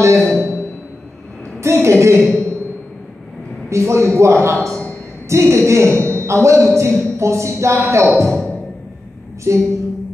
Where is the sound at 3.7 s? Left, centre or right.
Right.